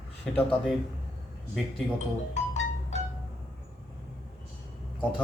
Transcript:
সেটা তাদের ব্যক্তিগত কথা।